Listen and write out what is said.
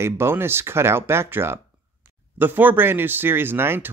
A bonus cutout backdrop. The four brand new Series 9